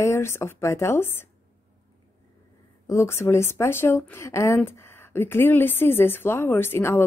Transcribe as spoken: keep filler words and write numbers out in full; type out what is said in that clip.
Layers of petals. Looks really special, and we clearly see these flowers in our